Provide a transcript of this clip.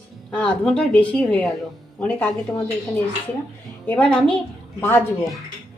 হ্যাঁ, আধ ঘন্টার বেশি হয়ে গেল, অনেক আগে তোমাদের এখানে এসেছিলাম। এবার আমি ভাজবো।